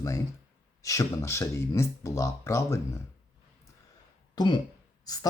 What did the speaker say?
Щоб наша рівність була правильною. Тому